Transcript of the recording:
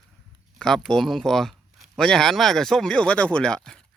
ครับผมหลวงพ่อ วันนี้หารมากก็ส้มวิวว่าแตะพุ่นแหละ